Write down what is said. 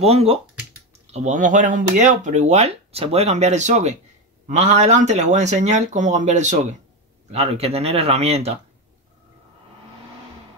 Pongo, lo podemos ver en un video, pero igual se puede cambiar el socket. Más adelante les voy a enseñar cómo cambiar el socket. Claro, hay que tener herramientas.